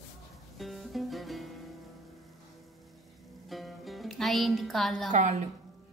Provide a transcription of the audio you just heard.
ఏంటి కాళ్ళ? కాళ్ళు.